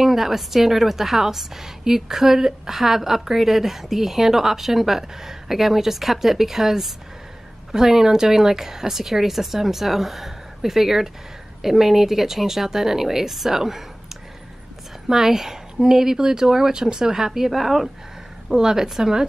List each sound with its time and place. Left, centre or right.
0.0 s a woman's voice: centre